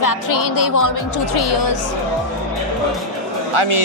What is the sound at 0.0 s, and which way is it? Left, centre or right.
A woman's voice, left.